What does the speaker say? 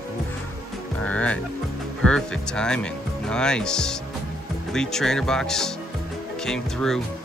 Oof. All right, perfect timing. Nice. Elite Trainer box came through.